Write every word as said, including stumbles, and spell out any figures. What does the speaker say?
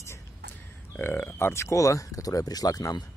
Арт-школа, которая пришла к нам.